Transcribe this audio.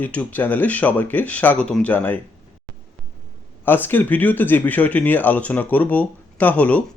YouTube চ্যানেলে সবাইকে স্বাগতম জানাই। আজকের ভিডিওতে যে বিষয়টি নিয়ে আলোচনা করব তা হলো